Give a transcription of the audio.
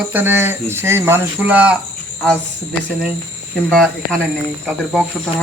সেই মানুষগুলা আজ বেঁচে নেই কিংবা এখানে নেই, তাদের বংশধর।